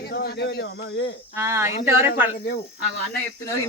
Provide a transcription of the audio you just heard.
ఇంతవరకు అన్న చెప్తున్నారు.